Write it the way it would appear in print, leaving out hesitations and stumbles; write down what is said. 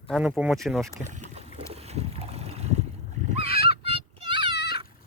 А ну помочи ножки.